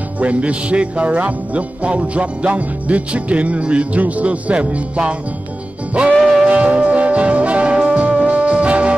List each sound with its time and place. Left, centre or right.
0.2 s speech: right
6.1 s music: centre
6.5 s music: right